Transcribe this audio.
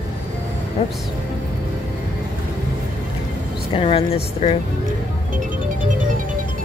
Oops. Just gonna run this through.